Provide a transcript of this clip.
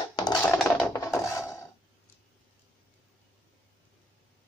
(no speech)